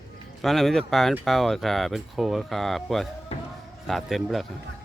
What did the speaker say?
ตอนนั้นเป็นป่าเป็นป่าอ้อยค่ะ เป็นโคกค่ะพวกสาดเต็มไปแล้วค่ะ